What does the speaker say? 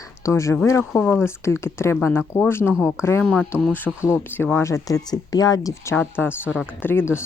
Тож вирахували, скільки треба на кожного окремо, тому що хлопці важать 35, дівчата 43 до.